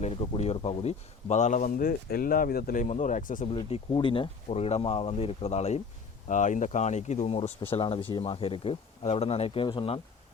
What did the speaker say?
இருக்கக்கூடிய ஒரு பகுதி. அதால் வந்து எல்லா விதத்துலேயும் வந்து ஒரு அக்சசபிலிட்டி கூடின ஒரு இடமாக வந்து இருக்கிறதாலையும் இந்த காணிக்கு இதுவும் ஒரு ஸ்பெஷலான விஷயமாக இருக்குது. அதை விட நான் ஏற்கனவே சொன்னான்.